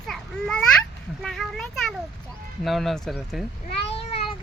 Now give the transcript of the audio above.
मला नाव नाही चालू. नाव नाव चालवते. नाही. मला.